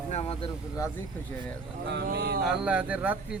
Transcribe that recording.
আপনি আমাদের উপর রাজি খুশি হয়ে যান। আল্লাহ এদের রাত্রি।